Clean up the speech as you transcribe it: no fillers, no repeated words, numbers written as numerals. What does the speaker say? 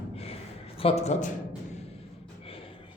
Kat kat.